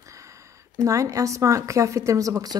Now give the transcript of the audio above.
Nein, erstmal kıyafetlerimize bakacağız.